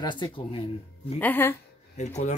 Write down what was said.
Con el color.